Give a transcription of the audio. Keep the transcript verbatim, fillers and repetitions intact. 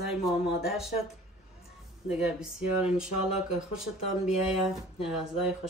ما آماده شد دیگه. بسیار انشالله که خوشتان بیایه. غذای خوش.